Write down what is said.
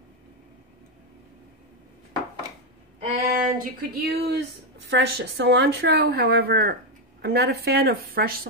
And you could use fresh cilantro. However, I'm not a fan of fresh